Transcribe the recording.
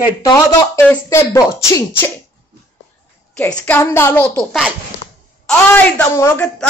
De todo este bochinche. ¡Qué escándalo total! ¡Ay, tan bueno que está!